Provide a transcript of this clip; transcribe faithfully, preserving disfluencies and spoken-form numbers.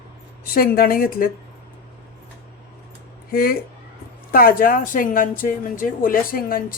शेंगदाणे घेतलेत. हे ताज्या शेंगांचे म्हणजे ओल्या शेंगांचे.